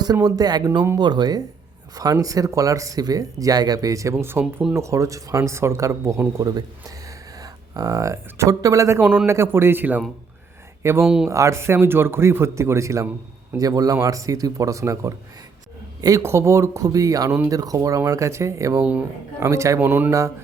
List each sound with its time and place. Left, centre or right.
0.0 s speech: right
2.2 s speech: right
4.7 s speech: right
6.5 s speech: right
11.0 s speech: centre
11.3 s speech: right
13.6 s speech: right
16.2 s speech: right
18.8 s speech: centre
19.4 s speech: right
19.8 s speech: right